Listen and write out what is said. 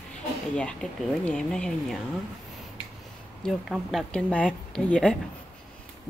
Dạ, cái cửa nhà em nó hơi nhỏ. Vô trong đặt trên bàn cho dễ.